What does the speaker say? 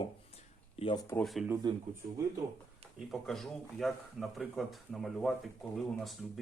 Я в профіль людинку цю витру і покажу, як, наприклад, намалювати, коли у нас людина.